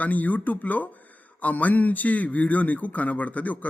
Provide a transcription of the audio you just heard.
కానీ యూట్యూబ్లో ఆ మంచి వీడియో నీకు కనబడుతుంది. ఒక్క.